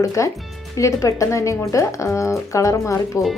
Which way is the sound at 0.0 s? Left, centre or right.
Left.